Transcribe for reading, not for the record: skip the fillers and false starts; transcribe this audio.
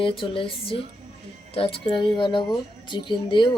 চলে এসেছি। তো আজকে আমি বানাবো চিকেন দিয়ে।